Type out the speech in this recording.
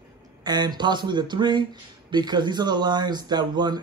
and possibly the 3, because these are the lines that run